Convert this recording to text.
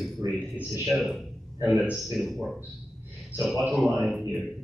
Create its a shadow, and that still works. So bottom line here.